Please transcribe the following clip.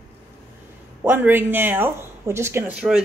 Wondering now, we're just going to throw